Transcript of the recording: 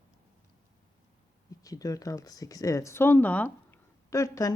2, 4, 6, 8. Evet, sonda 4 tane.